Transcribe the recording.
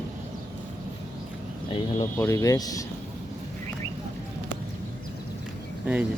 এই হলো পরিবেশ। এই যে।